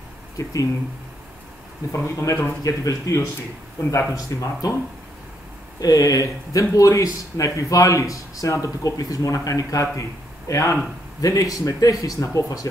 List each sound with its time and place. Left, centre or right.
0.4 s speech: left
1.9 s speech: left
2.6 s speech: left
5.8 s speech: left
11.1 s speech: left